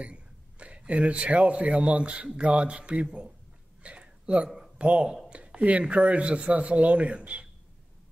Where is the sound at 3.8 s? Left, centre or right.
Right.